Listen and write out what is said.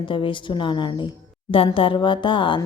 వేస్తున్నానండి. దాని తర్వాత.